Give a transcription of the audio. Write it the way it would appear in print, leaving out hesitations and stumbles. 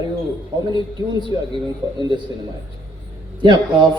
How many tunes you are giving for in this cinema? Yeah.